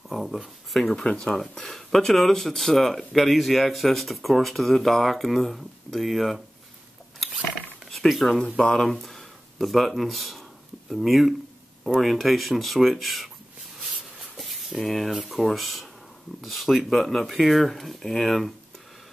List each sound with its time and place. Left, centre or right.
0.1 s speech: centre
1.0 s speech: centre
1.3 s speech: centre
7.9 s speech: centre
8.5 s speech: centre
14.3 s a sound: centre
14.8 s speech: centre